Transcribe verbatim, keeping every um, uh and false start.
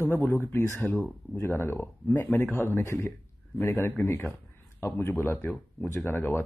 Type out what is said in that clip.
तो मैं बोलूँ कि प्लीज़ हेलो, मुझे गाना गवाओ। मैं मैंने कहा गाने के लिए, मैंने गाने के लिए नहीं कहा। आप मुझे बुलाते हो, मुझे गाना गवाते।